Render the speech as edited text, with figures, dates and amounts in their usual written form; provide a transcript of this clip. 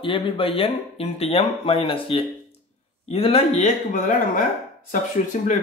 AB by n into m minus a. இதில் ஏக்கு பதிலாக நம்ம சப்ஸ்டியூட் சிம்பிளிஃபை.